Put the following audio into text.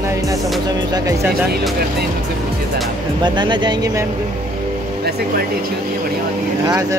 खाना पीना समोसा वमोसा कैसा था? यही लोग करते हैं, इन लोग से पूछिए सर आप। बताना चाहेंगे मैम को? वैसे क्वालिटी अच्छी होती है, बढ़िया होती है। हाँ सर।